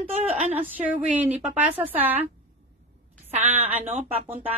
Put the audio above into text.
To, ano, Sherwin, ipapasa sa ano, papunta.